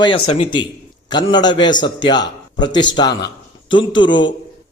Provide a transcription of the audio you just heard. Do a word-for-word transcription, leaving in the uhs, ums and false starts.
ಸಮಿತಿ, ಕನ್ನಡವೇ ಸತ್ಯ ಪ್ರತಿಷ್ಠಾನ, ತುಂತುರು.